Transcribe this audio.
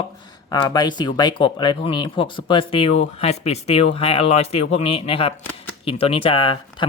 ใบสิ่วใบกบอะไรพวกนี้ พวก super steel high speed steel high alloy steel พวกนี้นะครับ หินตัวนี้จะทำ